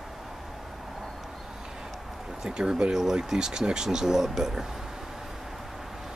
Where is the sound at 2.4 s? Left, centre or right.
Right.